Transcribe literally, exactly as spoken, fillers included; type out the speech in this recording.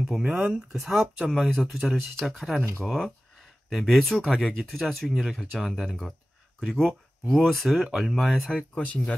보면 그 사업 전망에서 투자를 시작하라는 것, 네, 매수 가격이 투자 수익률을 결정한다는 것, 그리고 무엇을 얼마에 살 것인가.